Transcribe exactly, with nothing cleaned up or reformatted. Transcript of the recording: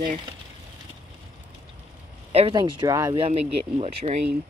There. Everything's dry. We haven't been getting much rain.